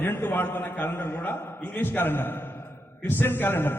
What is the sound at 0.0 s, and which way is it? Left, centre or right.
A man's voice, left.